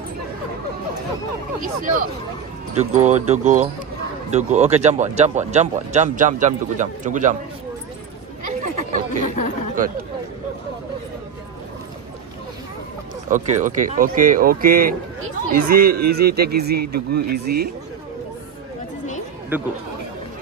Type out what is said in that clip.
He's slow. Dugu, Dugu, Dugu. Okay, jump on, jump on, jump on, jump, jump, jump, Dugu, jump, Dugu, jump. Okay, good. Okay, okay, okay, okay. Easy, easy, take easy, Dugu, easy. What's his name? Dugu.